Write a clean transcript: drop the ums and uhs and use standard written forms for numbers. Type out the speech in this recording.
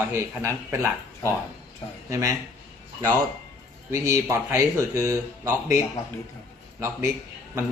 เหตุคันนั้นเป็นหลักก่อน ใช่ ใช่ไหมแล้ววิธีปลอดภัยที่สุดคือล็อกดิส ล็อกดิสครับ ล็อกดิสมัน